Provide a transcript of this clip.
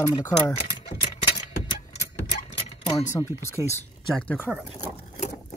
Of the car, or in some people's case, jack their car up.